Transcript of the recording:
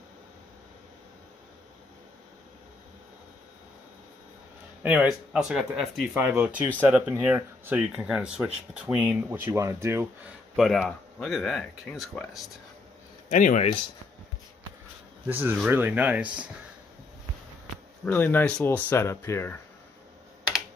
Anyways, I also got the FD502 set up in here, so you can kind of switch between what you want to do. But look at that, King's Quest. Anyways, this is really nice. Really nice little setup here.